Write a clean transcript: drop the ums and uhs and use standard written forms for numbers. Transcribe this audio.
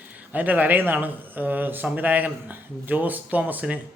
അതിന്റെ തലേന്നാണ് സംവിധായകൻ ജോസ് തോമസിന്.